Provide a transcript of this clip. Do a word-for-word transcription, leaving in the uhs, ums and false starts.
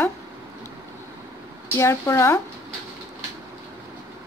ইয়াৰ পৰা।